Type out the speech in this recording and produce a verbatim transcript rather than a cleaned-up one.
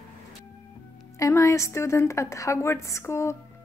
Am I a student at Hogwarts School?